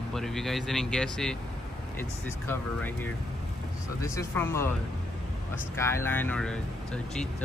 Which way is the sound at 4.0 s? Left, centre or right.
Centre.